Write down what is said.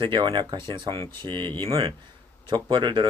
언약하신 성취임을 족보를 들어.